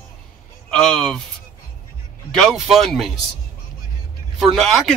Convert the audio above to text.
of GoFundMes. For no, I can.